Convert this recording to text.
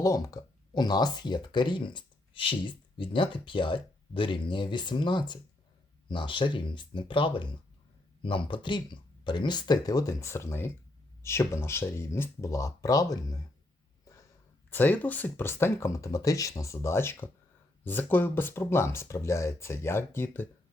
Ломка. У нас є така рівність. 6 відняти 5 дорівнює 18. Наша рівність неправильна. Нам потрібно перемістити один сірник, щоб наша рівність була правильною. Це є досить простенька математична задачка, з якою без проблем справляються як діти,